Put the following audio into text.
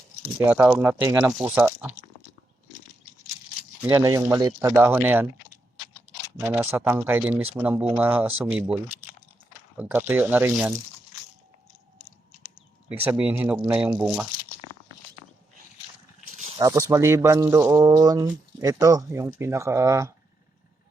Yung tinatawag na tinga ng pusa. Yan na yung maliit na dahon na yan na nasa tangkay din mismo ng bunga sumibol. Pagkatuyo na rin yan, ibig sabihin hinog na yung bunga. Tapos maliban doon, ito yung pinaka